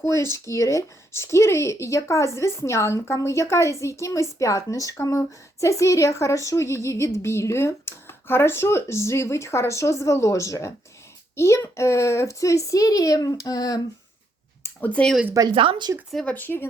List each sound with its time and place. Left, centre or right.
0.0 s speech: left
15.0 s speech: centre
15.4 s speech: right
16.2 s speech: left